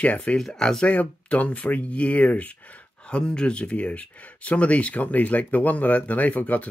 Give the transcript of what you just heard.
Sheffield, as they have done for years, hundreds of years. Some of these companies, like the one that the knife I've got